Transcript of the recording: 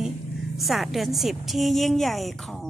ศาสตร์เดือน10ที่ยิ่งใหญ่ของ